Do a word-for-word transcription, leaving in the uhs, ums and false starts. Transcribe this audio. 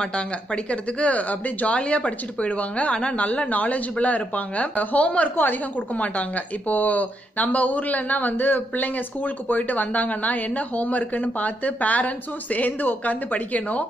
மாட்டாங்க. படிக்கிறதுக்கு அப்படியே ஜாலியாக படிச்சுட்டு போயிடுவாங்க. ஆனால் நல்ல நாலேஜபிளாக இருப்பாங்க. ஹோம்ஒர்க்கும் அதிகம் கொடுக்க மாட்டாங்க. இப்போது நம்ம ஊர்லன்னா வந்து பிள்ளைங்க ஸ்கூலுக்கு போயிட்டு வந்தாங்கன்னா என்ன ஹோம்ஒர்க்குன்னு பார்த்து பேரண்ட்ஸும் சேர்ந்து உட்காந்து படிக்கணும்.